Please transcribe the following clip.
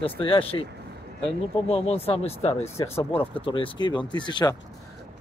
Настоящий, ну, по-моему, он самый старый из всех соборов, которые есть в Киеве. Он